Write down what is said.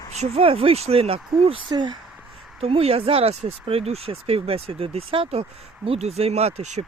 Щоб ви вийшли на курси. Тому я зараз ось пройду ще співбесіду 10-го, буду займати, щоб